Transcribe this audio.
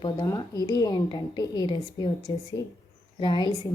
పోదామా? ఇది ఏంటంటే ఈ రెసిపీ వచ్చేసి రాయలసీమ.